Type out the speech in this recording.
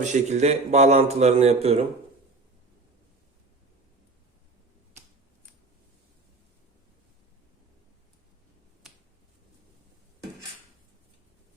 Bir şekilde bağlantılarını yapıyorum.